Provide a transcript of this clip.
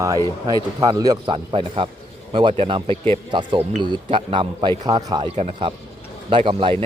ให้ทุกท่านเลือกสรรไปนะครับ ไม่ว่าจะนำไปเก็บสะสมหรือจะนำไปค้าขายกันนะครับ ได้กำไร